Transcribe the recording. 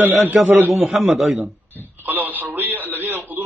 الآن كفروا بمحمد أيضا. قال والحرورية الذين ينقضون.